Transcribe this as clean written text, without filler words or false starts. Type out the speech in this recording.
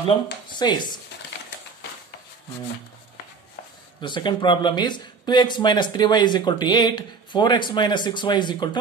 Problem says. The second problem is 2x minus 3y is equal to 8, 4x minus 6y is equal to